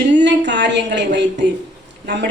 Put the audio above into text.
சின்ன காரியங்களை வைத்து நம்முடைய.